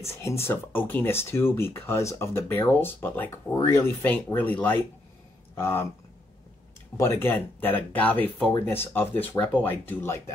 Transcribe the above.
Hints of oakiness too because of the barrels, but like really faint, really light. But again, that agave forwardness of this Repo, I do like that.